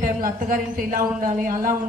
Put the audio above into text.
టైంలో అత్తగారింట్లో ఇలా ఉండాలి, అలా ఉండాలి.